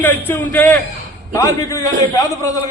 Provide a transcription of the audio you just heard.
ఇచ్చి ఉంటే కార్మికులు కానీ పేద ప్రజలు.